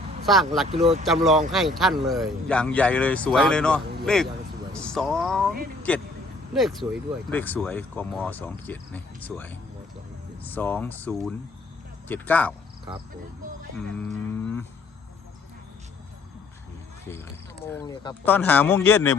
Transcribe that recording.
สร้างหลักกิโลจำลองให้ท่านเลย อย่างใหญ่เลยสวยเลยเนาะเลข อย่างสวย 27 เลขสวยด้วยครับ เลขสวยกม27นี่สวย 2079 ครับผม อืมโอเคเลย โมงเนี่ยครับ ตอน5 โมงเย็นเนี่ย